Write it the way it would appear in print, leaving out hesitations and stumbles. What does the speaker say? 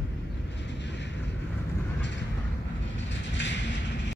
(no speech)